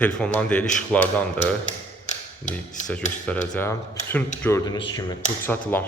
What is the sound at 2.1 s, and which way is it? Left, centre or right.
Tap, left.